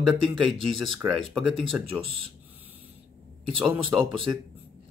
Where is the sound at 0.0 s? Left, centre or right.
Centre.